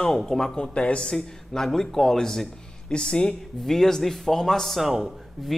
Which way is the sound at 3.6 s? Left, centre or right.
Centre.